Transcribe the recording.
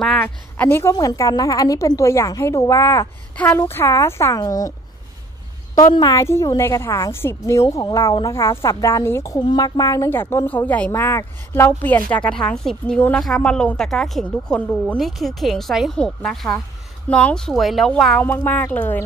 มาก อันนี้ก็เหมือนกันนะคะ อันนี้เป็นตัวอย่างให้ดูว่าถ้าลูกค้าสั่ง ต้นไม้ที่อยู่ในกระถาง 10 นิ้วของเรานะคะ สัปดาห์นี้คุ้มมากๆ เนื่องจากต้นเขาใหญ่มาก เราเปลี่ยนจากกระถาง 10 นิ้วนะคะ มาลงตะกร้าเข่งทุกคนดู นี่คือเข่งไซส์ 6 นะคะ น้องสวยแล้วว้าวมากๆเลย